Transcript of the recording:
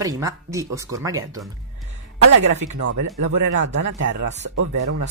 Prima di Oscurmageddon. Alla graphic novel lavorerà Dana Terrace, ovvero una